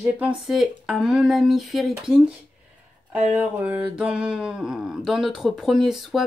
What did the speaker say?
J'ai pensé à mon ami Fairy Pink. Alors, dans notre premier swap,